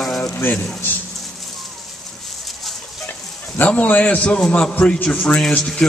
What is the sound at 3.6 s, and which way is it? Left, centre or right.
A man's voice, left.